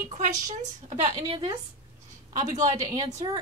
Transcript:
Any questions about any of this? I'll be glad to answer.